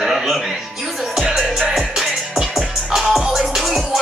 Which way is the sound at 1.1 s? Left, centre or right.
Centre.